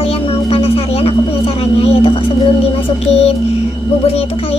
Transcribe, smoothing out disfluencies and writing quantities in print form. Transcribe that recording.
Kalian mau panas harian, aku punya caranya, yaitu kok sebelum dimasukin buburnya itu kalian